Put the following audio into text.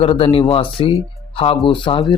ನಗರದ ನಿವಾಸಿ ಹಾಗೂ ಸಾವಿರ.